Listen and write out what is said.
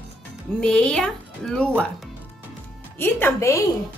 Meia lua. E também